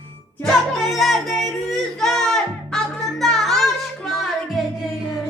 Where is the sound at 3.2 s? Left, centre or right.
Centre.